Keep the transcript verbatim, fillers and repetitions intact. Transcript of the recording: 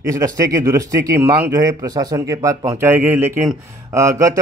इस रास्ते की दुरुस्ती की मांग जो है प्रशासन के पास पहुंचाई गई, लेकिन गत।